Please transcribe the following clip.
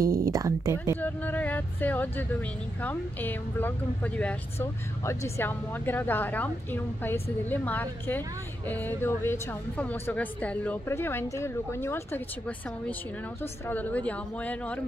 Dante. Buongiorno ragazze, oggi è domenica e un vlog un po' diverso. Oggi siamo a Gradara, in un paese delle Marche, dove c'è un famoso castello. Praticamente io e Luca ogni volta che ci passiamo vicino in autostrada lo vediamo, è enorme.